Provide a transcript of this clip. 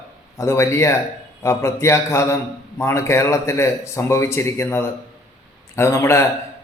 അത് വലിയ പ്രത്യാഘാതമാണ് കേരളത്തിൽ സംഭവിച്ചിരിക്കുന്നത്. അത് നമ്മുടെ